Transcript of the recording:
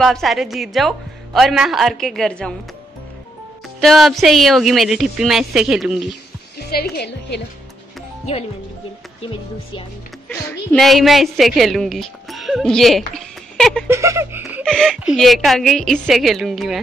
आप सारे जीत जाओ और मैं हार के घर जाऊं। तो अब से ये होगी मेरी ठिप्पी, मैं इससे खेलूंगी। इससे भी खेलो खेलो। ये वाली मैंने ली, ये मेरी दूसरी आ गई। नहीं, मैं इससे खेलूंगी। ये कहाँ गई? इससे खेलूंगी मैं।